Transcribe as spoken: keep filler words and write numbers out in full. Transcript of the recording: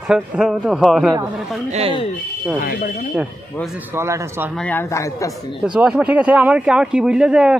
তো হবে না। বলছি চল একটা চশমা কিনে, আমি তাকাইতে পারছি না। তো চশমা ঠিক আছে, আমার আমার কি বুঝলে যে।